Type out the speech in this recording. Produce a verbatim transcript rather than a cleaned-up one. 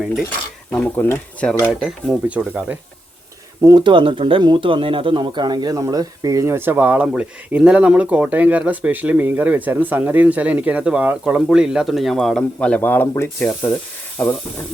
വേണ്ടി നമുക്കൊന്ന് ചെറുതായിട്ട് മൂപ്പിച്ച് കൊടുക്കാവേ. മൂത്ത് വന്നിട്ടുണ്ട്. മൂത്ത് വന്നതിനകത്ത് നമുക്കാണെങ്കിൽ നമ്മൾ പിഴിഞ്ഞ് വെച്ച വാളംപുളി. ഇന്നലെ നമ്മൾ കോട്ടയംകാരുടെ സ്പെഷ്യൽ മീൻകറി വെച്ചായിരുന്നു. സംഗതി എന്ന് വെച്ചാൽ എനിക്കതിനകത്ത് വാ കുളംപുളി ഇല്ലാത്തതുകൊണ്ട് ഞാൻ വാടം അല്ല വാളംപുളി ചേർത്തത്. അപ്പോൾ.